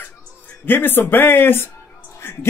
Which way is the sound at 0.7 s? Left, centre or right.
Left.